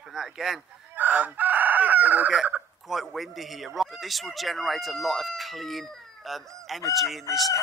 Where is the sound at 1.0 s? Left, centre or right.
Right.